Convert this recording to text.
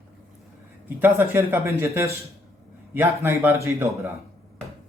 I ta zacierka będzie też jak najbardziej dobra.